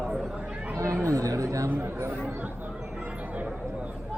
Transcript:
Ramu.